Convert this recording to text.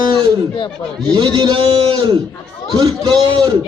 Yediler, 40'lar.